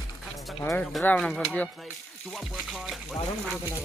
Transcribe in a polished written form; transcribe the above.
ହଁ, ଡରାବନା ଭରି ଦିଅ।